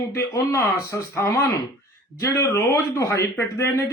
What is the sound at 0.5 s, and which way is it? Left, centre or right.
A man's voice, left.